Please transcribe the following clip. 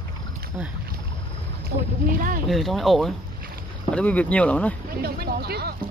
Ôi chúng đi đây. Ừ, trong này ổ đấy. Ở đây bị bịp nhiều lắm này.